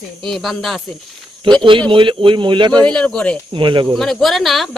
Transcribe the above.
বান্দা আছে। তো ওই মহিলাটার মহিলার ঘরে, মহিলা ঘরে। মানে ঘরে না।